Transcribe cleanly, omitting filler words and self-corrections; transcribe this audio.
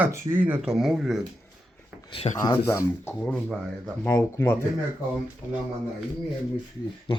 Ci, no to mówię. Jaki to jest Adam, kurwa, Adam. Mało kumaty. Nie wiem, jak ona ma na imię, myślisz. No.